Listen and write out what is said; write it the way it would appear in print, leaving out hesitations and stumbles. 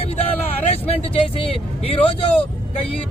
విధాల అరెస్ట్మెంట్ చేసి ఈ రోజు ఈ